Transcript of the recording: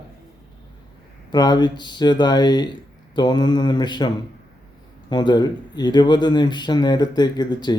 പ്രാപിച്ചതായി തോന്നുന്ന നിമിഷം മുതൽ 20 നിമിഷം നേരത്തേക്ക് ഇത് ചെയ്യുക.